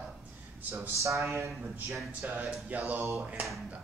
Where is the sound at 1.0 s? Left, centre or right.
Right.